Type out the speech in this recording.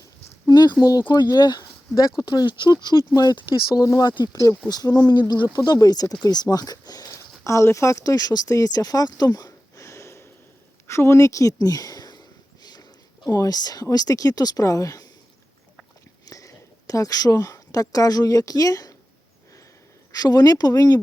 В них молоко є, декотрої чуть-чуть має такий солонуватий привкус. Воно мені дуже подобається, такий смак. Але факт той, що стається фактом, що вони кітні. Ось такі то справи. Так що, так кажу, як є, що вони повинні.